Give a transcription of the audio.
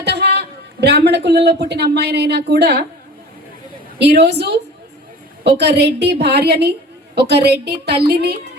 బ్రాహ్మణ కులంలో పుట్టిన అమ్మాయినైనా కూడా ఈరోజు ఒక రెడ్డి భార్యని, ఒక రెడ్డి తల్లిని.